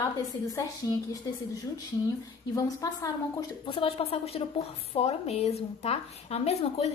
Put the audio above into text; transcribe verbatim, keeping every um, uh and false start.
O tecido certinho aqui, os tecidos juntinho, e vamos passar uma costura. Você pode passar a costura por fora mesmo, tá? É a mesma coisa.